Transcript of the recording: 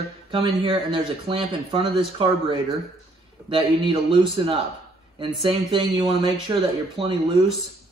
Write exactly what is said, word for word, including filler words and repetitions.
Come in here and there's a clamp in front of this carburetor that you need to loosen up. And same thing, you wanna make sure that you're plenty loose.